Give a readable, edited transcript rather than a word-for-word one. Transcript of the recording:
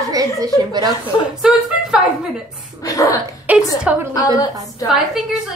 Transition, but okay. So it's been 5 minutes. It's totally been 5 minutes. Five Fingers.